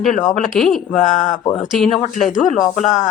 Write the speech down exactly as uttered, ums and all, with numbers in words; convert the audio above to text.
లోపలికి తీయనివ్వట్లేదు లోపల.